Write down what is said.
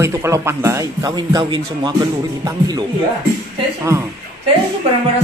Itu kalau pandai, kawin-kawin semua kenduri dipanggil loh. Iya. Saya itu barang-barang.